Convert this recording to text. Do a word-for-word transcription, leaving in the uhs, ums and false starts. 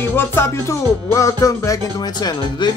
What's up YouTube? Welcome back into my channel. In today's